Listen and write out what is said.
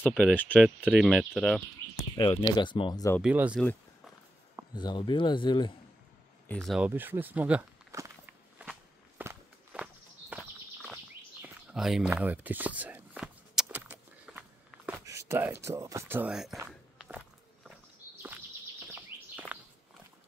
154 metra. Evo, od njega smo zaobilazili i zaobišli smo ga. A ime ove ptičice. Šta je to? Pa to je...